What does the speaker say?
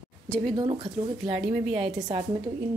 जब ये दोनों खतरों के खिलाड़ी में भी आए थे साथ में, तो इन